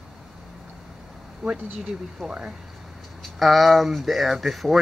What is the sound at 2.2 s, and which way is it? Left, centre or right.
Speech, right.